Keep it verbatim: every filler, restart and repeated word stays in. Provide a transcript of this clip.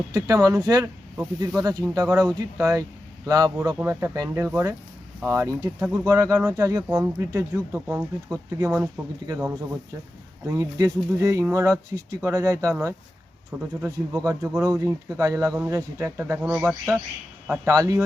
প্রত্যেকটা মানুষের প্রকৃতির কথা চিন্তা করা উচিত, তাই ক্লাব ওরকম একটা প্যান্ডেল করে। আর ইটের ঠাকুর করার কারণ হচ্ছে আজকে কংক্রিটের যুগ, তো কংক্রিট করতে গিয়ে মানুষ প্রকৃতিকে ধ্বংস করছে। তো ইট দিয়ে শুধু যে ইমারত সৃষ্টি করা যায় তা নয়, ছোটো ছোটো শিল্পকার্য করেও যে ইটকে কাজে লাগানো যায় সেটা একটা দেখানোর বার্তা। আর টালি।